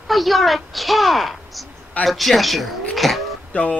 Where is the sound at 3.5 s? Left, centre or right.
Left.